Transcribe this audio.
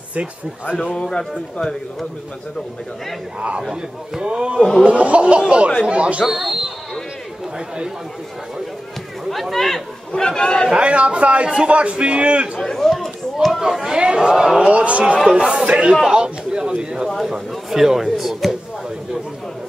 6,50. Hallo, ganz ruhig bleiben, sowas müssen wir jetzt nicht rummeckern. Ja, aber. Oh, kein Abseits, super gespielt! Oh, schießt doch selber! 4-1.